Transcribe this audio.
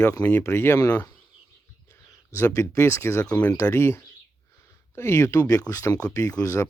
Як мені приємно за підписки, за коментарі. Та і YouTube якусь там копійку за.